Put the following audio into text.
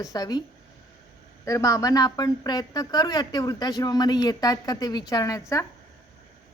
असावी. तर बाबांना आपण प्रयत्न करूयात, ते वृद्धाश्रमामध्ये येत आहेत का ते विचारण्याचा.